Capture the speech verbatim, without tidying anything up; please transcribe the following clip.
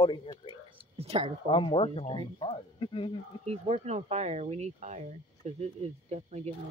Holding your drink. He's tired of I'm working on the fire. He's working on fire. We need fire because it is definitely getting.